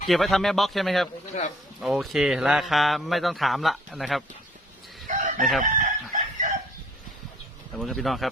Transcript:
เก็บไว้ทำแม่บล็อกใช่ไหมครับ ครับ โอเค ราคาไม่ต้องถามละนะครับ นะครับ ขอบคุณครับพี่น้องครับ